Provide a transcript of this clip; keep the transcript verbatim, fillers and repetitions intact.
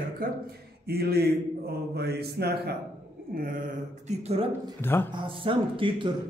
Ili ovaj, snaha e, ktitora, Da. A sam ktitor.